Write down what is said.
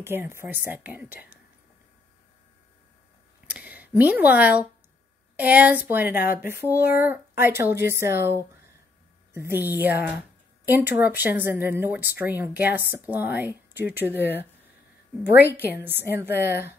In for a second. Meanwhile, as pointed out before, I told you so, the interruptions in the Nordstream gas supply due to the break-ins in the